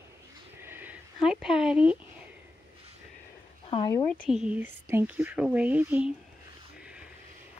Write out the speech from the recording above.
Hi, Patty. Hi, Ortiz. Thank you for waiting.